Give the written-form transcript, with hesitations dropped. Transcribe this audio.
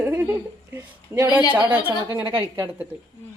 ഇനി അവിടെ വെച്ചാ, നമുക്ക് ഇങ്ങനെ കഴിക്കാൻ എടുത്തിട്ട്.